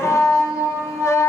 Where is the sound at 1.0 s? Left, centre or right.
Left.